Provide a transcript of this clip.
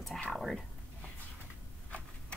To Howard.